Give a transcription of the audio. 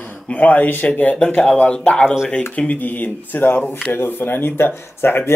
Muxuu ay sheegay dhanka abaaldhacana waxay ka mid yihiin, sidaa hore u sheegay, fanaaniinta saaxiibayaal.